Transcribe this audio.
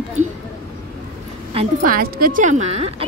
అంత ఫాస్ట్గా వచ్చామా?